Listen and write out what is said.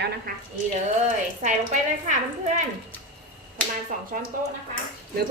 นะคะ นี่เลย ใส่ลงไปเลยค่ะเพื่อนๆ ประมาณ 2 ช้อนโต๊ะนะคะหรือ